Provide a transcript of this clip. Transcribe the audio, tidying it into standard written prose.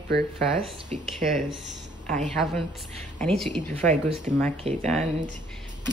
Breakfast because I need to eat before I go to the market, and.